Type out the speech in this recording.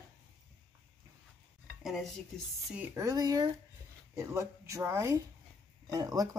And as you can see earlier, it looked dry and it looked